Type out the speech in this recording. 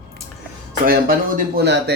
So ayan, panoodin po natin.